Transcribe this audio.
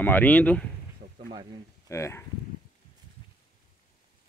Tamarindo. Só tamarindo. É.